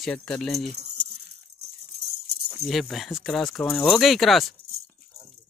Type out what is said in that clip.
Check कर लें जी, ये भैंस क्रॉस करवाने हो गई क्रॉस।